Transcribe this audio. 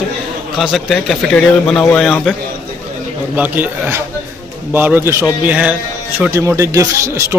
खा सकते हैं। कैफेटेरिया भी बना हुआ है यहाँ पे, और बाकी बार्बर की शॉप भी है, छोटी मोटी गिफ्ट स्टोर।